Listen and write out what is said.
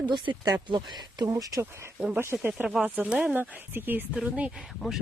Досить тепло, тому що, бачите, трава зелена, з цієї сторони може.